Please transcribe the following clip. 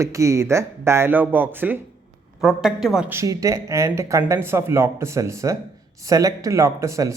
Click ചെയ്ത് dialogue ബോക്സിൽ Protect worksheet and contents of locked cells, select locked cells.